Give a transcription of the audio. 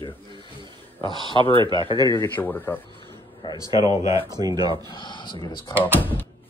I'll be right back. I gotta go get your water cup. All right, just got all that cleaned up. So I get his cup.